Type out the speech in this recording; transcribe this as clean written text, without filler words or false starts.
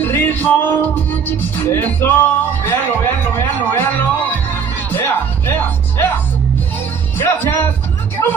Ritmo. Eso. Véanlo, véanlo, véanlo, véanlo. Vea, vea, vea. Gracias.